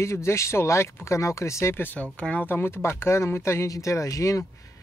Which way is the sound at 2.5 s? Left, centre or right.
Left.